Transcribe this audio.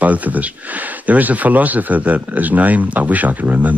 Both of us. There is a philosopher that his name, I wish I could remember.